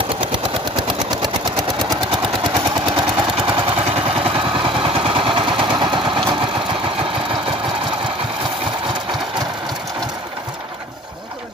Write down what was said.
(no speech)